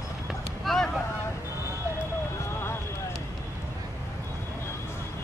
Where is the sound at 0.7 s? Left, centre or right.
Centre.